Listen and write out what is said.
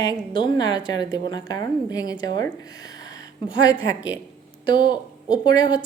একদম নাড়াচাড়া দেবো না, কারণ ভেঙে যাওয়ার ভয় থাকে। তো উপরে হচ্ছে।